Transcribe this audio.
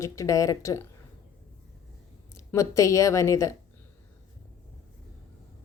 Director Muthaiah Vanitha.